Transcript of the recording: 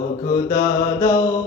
খোদা দাও।